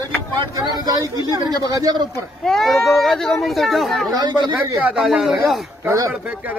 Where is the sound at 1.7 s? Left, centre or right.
Right.